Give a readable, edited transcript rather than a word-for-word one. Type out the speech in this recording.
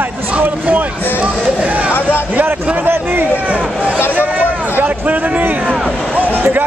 To score the points. You got to clear that knee. You got to clear the knee. You got.